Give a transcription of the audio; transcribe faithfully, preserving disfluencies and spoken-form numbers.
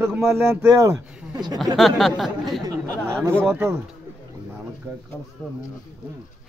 ಮಲ್ಯ ಅಂತ ಹೇಳು, ನನಗೆ ಗೊತ್ತದ, ನನಗೆ ಕಲಿಸ್ತದ.